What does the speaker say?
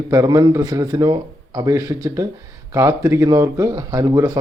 Permanent റെസിഡൻസിനോ അപേക്ഷിച്ചിട്ട് കാത്തിരിക്കുന്നവർക്ക് അനുകൂല.